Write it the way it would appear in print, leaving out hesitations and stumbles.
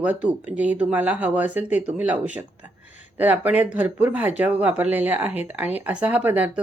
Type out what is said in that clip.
किंवा तूप, जेही तुम्हाला हवं असेल ते तुम्ही लावू शकता. तर आपण यात भरपूर भाज्या वापरलेल्या आहेत आणि असा हा पदार्थ.